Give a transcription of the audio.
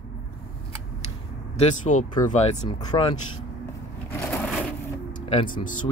This will provide some crunch and some sweet.